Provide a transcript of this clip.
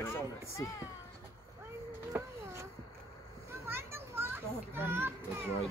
Let's see. It's right.